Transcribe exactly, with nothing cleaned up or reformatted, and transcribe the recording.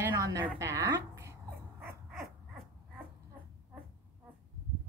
On their back.